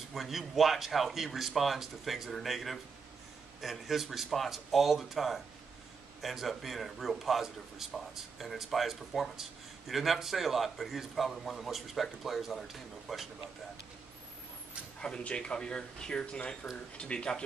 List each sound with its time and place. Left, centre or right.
0.0 s a man's voice: centre
15.0 s speech: centre